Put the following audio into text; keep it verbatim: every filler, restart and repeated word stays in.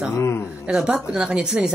うん。だからバッグの中に常にさ、